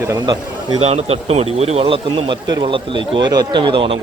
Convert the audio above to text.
കണ്ടോ, ഇതാണ് തട്ടുമുടി. ഒരു വള്ളത്തിൽ നിന്ന് മറ്റൊരു വള്ളത്തിലേക്ക് ഓരോ അറ്റം വീതമാണ്.